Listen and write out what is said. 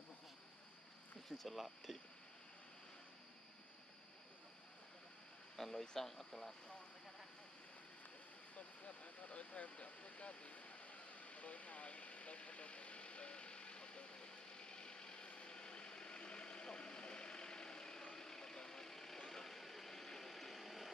ច្រឡាក់ទៀតអាលុយសាំងអត់កន្លះ សុំគាត់ឲ្យគាត់ឲ្យថែមតែអត់ធ្វើការទេ150ទៅទៅទៅអត់ទៅរួច។ គាត់ឡើងមក20ដង2រៀលជាង។